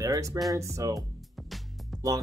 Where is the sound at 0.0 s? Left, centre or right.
Right.